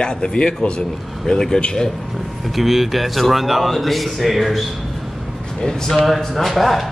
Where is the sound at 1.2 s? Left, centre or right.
Centre.